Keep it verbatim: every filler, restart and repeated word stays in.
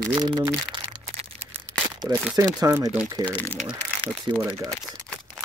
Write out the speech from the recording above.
Ruin them. But at the same time, I don't care anymore. Let's see what I got.